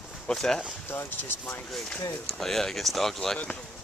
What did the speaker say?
What's that? Dogs just migrate. Oh yeah, I guess dogs like me.